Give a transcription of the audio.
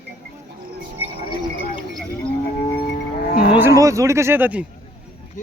मोहसिन भाऊ, जोडी कशी आहे ती?